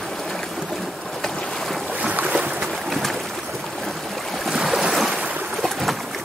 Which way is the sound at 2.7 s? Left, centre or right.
Centre.